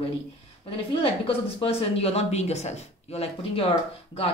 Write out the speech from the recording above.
But then I feel that because of this person, you're not being yourself. You're like putting your guard.